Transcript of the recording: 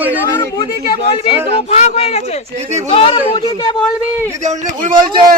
তোর মোদিকে বলবি দু ফাঁক হয়ে গেছে। তোর মোদিকে বলবি। দিদি, আপনি ভুল বলছেন।